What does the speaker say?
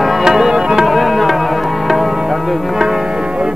(no speech)